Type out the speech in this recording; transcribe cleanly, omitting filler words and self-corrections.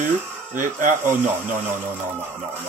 Oh no, no, no, no, no, no, no.